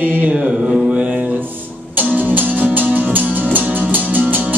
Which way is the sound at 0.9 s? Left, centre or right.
Right.